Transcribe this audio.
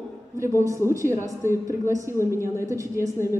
В любом случае, раз ты пригласила меня на это чудесное